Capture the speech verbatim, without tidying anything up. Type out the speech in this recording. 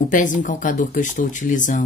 O pezinho calcador que eu estou utilizando.